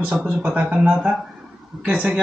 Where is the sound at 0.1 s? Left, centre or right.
Right.